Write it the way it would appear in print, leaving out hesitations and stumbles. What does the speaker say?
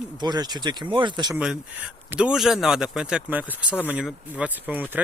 Боже, що тільки можна, що ми дуже надо. Пам'ятаю, як мене якось писали мені 20, по-моєму,